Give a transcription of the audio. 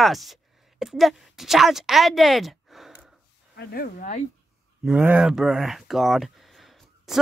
Us. The challenge ended. I know, right? Bruh, God.